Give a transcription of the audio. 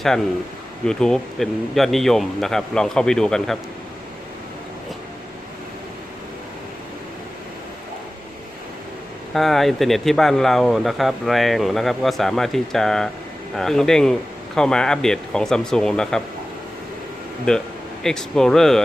ชัน YouTube เป็นยอดนิยมนะครับ ลองเข้าไปดูกันครับ ถ้าอินเทอร์เน็ตที่บ้านเรานะครับแรงนะครับก็สามารถที่จะ เด้งเข้ามาอัปเดตของ Samsung นะครับ The Explorer.